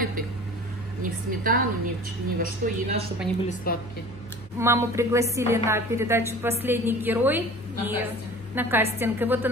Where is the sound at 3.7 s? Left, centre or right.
Left.